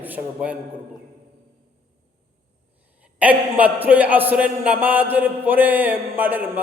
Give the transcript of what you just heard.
সাহেব বয়ান করব। একমাত্রই আসরের নামাজের পরে মাঠের।